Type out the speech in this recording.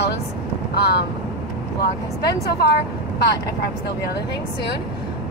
Vlog has been so far, but I promise there'll be other things soon.